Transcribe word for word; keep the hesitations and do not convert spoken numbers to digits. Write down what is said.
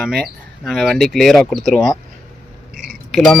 எல்லாமே நாங்கள் வண்டி கிளியராக கொடுத்துருவோம். கிலோமீட்டர்.